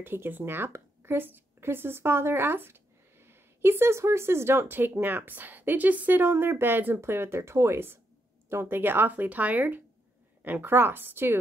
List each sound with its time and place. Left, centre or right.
0.0 s speech: right